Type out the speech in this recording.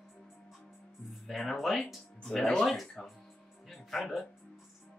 Vanillite? It's an ice cream cone. Yeah, kinda.